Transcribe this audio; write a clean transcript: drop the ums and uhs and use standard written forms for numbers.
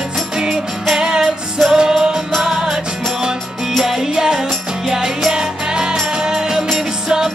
To be and so much more. Yeah. Maybe some.